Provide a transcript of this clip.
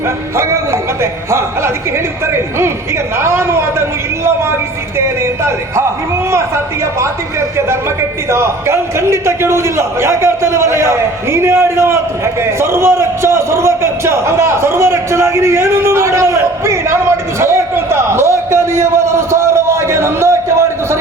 ಹಾಗಾಗುವುದಿಲ್ಲ. ಮತ್ತೆ? ಅಲ್ಲ, ಅದಕ್ಕೆ ಹೇಳಿ ಉತ್ತರ ಹೇಳಿ. ಈಗ ನಾನು ಅದನ್ನು ಇಲ್ಲವಾಗಿಸಿದ್ದೇನೆ ಅಂತ ಆದ್ರೆ ನಿಮ್ಮ ಸತಿಯ ಪಾತಿವ್ರತ್ಯ ಧರ್ಮ ಕೆಟ್ಟಿದ? ಖಂಡಿತ ಕೆಡುವುದಿಲ್ಲ. ಯಾಕೆ ಅರ್ಥನೆ ಬಲ್ಲಯ್ಯ? ನೀನೇ ಆಡಿದ ಮಾತು. ಯಾಕೆ? ಸರ್ವರಕ್ಷಾ ಸರ್ವಕಕ್ಷ. ಹೌದಾ? ಸರ್ವರಕ್ಷನಾಗಿ ನೀ ಏನನ್ನು ಮಾಡಬಲ್ಲೆ. ಒಪ್ಪಿ ನಾನು ಮಾಡಿದ್ದು ಸರಿ ಉಂಟು ಅಂತ. ಲೋಕ ನಿಯಮದನುಸಾರವಾಗಿ ನನ್ನಾಕೆ ಮಾಡಿದ್ದು ಸರಿ.